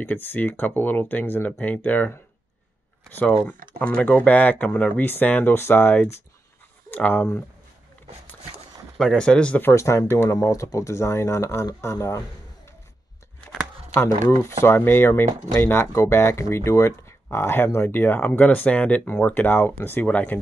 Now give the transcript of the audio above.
You could see a couple little things in the paint there. So I'm gonna go back, I'm gonna resand those sides. Like I said, this is the first time doing a multiple design on the roof, so I may or may not go back and redo it. I have no idea. I'm gonna sand it and work it out and see what I can